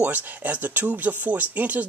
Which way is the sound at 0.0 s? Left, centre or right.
Right.